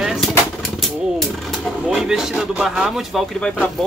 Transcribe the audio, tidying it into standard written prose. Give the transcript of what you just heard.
Oh, boa investida do Bahamut, Valkyrie vai pra